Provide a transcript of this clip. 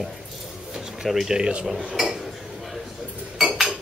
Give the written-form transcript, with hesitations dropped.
It's curry day as well.